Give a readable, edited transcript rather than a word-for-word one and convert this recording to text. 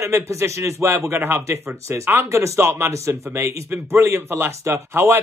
Mid position is where we're going to have differences. I'm going to start Maddison for me. He's been brilliant for Leicester. However,